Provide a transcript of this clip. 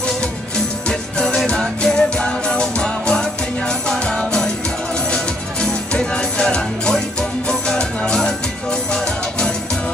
Fiesta de la quebrada Humahuaqueña para bailar. Quena, charango y bombo, carnavalito para bailar.